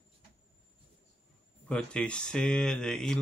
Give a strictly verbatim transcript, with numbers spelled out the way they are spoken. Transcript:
But they said that Elon.